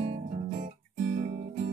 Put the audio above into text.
(no speech)